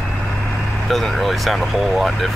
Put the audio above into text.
Doesn't really sound a whole lot different.